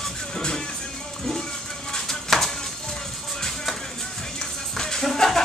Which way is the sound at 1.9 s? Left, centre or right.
Centre.